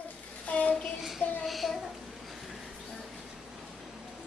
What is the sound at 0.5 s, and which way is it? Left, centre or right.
Child singing, left.